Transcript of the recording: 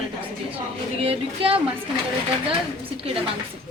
এদিকে ঢুকিয়া মাঝখানে করে দরজা সিটকারিটা ভাঙছে।